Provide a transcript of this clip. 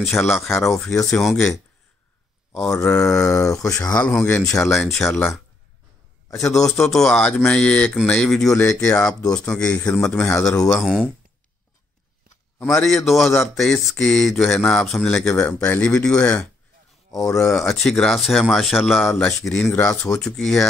इंशाअल्लाह खैर आफ़ियत से होंगे और खुशहाल होंगे इंशाअल्लाह इंशाअल्लाह। अच्छा दोस्तों, तो आज मैं ये एक नई वीडियो लेके आप दोस्तों की खिदमत में हाज़िर हुआ हूँ। हमारी ये 2023 की जो है ना, आप समझ लें कि पहली वीडियो है और अच्छी ग्रास है माशाअल्लाह, lush green grass हो चुकी है।